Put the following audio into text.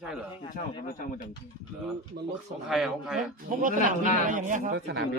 ใช่เหรอ เช่าครับเราเช่ามาจากกรุงเทพ เหรอของใครอ่ะของใครอ่ะ พวกรถสนามบินอะไรอย่างเงี้ยครับ รถสนามบิน